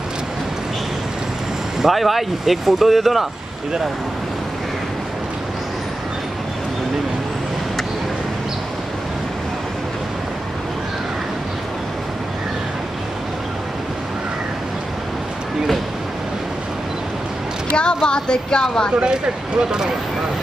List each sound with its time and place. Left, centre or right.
1.9 s speech: centre
17.7 s speech: left
19.0 s speech: centre